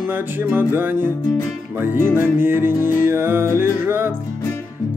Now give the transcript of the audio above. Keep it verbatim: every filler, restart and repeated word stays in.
На чемодане мои намерения лежат.